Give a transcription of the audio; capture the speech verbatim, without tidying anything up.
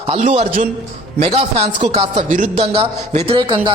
Allu Arjun mega ఫ్యాన్స్కు కాస్త విరుద్ధంగా, వ్యతిరేకంగా.